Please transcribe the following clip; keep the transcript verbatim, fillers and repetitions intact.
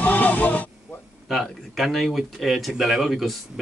Uh, can I uh, check the level because?